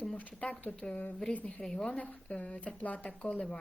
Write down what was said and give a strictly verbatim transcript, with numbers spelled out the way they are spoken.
Тому що так, тут в різних регіонах зарплата коливається.